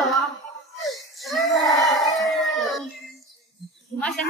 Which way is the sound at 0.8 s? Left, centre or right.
Centre.